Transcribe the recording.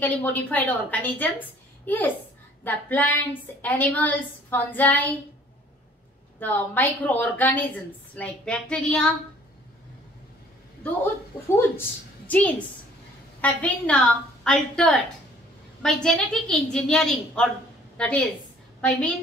Modified organisms? Yes, the plants, animals, fungi, the microorganisms like bacteria, those whose genes have been altered by genetic engineering, or that is by means